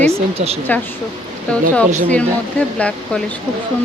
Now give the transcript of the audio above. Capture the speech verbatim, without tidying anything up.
Same চারশো। চারশো। এটা হচ্ছে অক্সির মধ্যে ব্ল্যাক পলিশ, খুব সুন্দর।